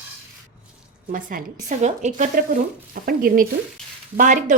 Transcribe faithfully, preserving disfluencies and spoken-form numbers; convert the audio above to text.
मसाले सगळं एकत्र करून आपण गिरणीतून बारीक दळून.